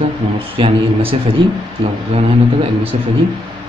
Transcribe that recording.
ونص. يعني المسافة دي لو طلعنا هنا كده المسافة دي.